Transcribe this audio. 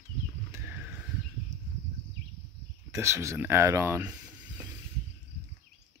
This was an add-on.